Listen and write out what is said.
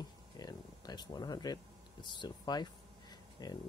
and times 100, it's still 5, and